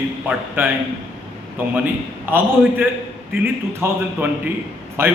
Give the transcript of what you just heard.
Part time tongmani abo hoite tini 2025.